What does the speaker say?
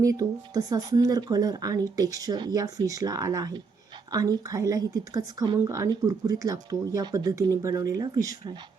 मिळतो तसा सुंदर कलर आणि टेक्स्चर या फिशला आला आहे आणि खायलाही तितकाच खमंग आणि कुरकुरीत लागतो या पद्धतीने बनवलेला फिश फ्राय.